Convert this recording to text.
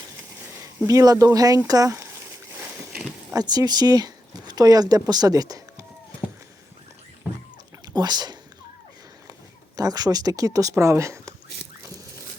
Біла довгенька. А ці всі хто як де посадити. Ось. Так що ось такі то справи.